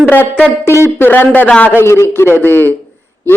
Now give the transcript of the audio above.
இரத்தத்தில் பிறந்ததாக இருக்கிறது.